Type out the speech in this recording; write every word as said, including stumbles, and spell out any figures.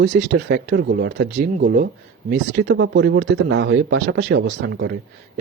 বৈশিষ্ট্যের ফ্যাক্টরগুলো অর্থাৎ জিনগুলো মিশ্রিত বা পরিবর্তিত না হয়ে পাশাপাশি অবস্থান করে।